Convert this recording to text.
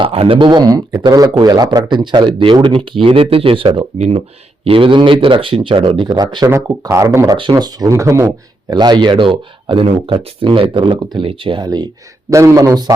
అనుభవం ఇతరులకు ఎలా ప్రకటించాలి? దేవుడు నీకు ఏదైతే చేశాడో, నిన్ను ఏ విధంగా అయితే రక్షించాడో, నీకు రక్షణకు కారణం, రక్షణ శృంగము ఎలా అయ్యాడో అది నువ్వు ఖచ్చితంగా ఇతరులకు తెలియచేయాలి. దానిని మనం